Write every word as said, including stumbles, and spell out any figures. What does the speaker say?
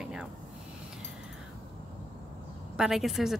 Right now. But I guess there's a